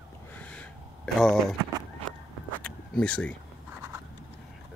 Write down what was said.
Let me see.